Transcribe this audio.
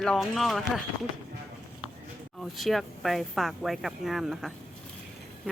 ร้องนอกแล้วค่ะ เอาเชือกไปฝากไว้กับงามนะคะ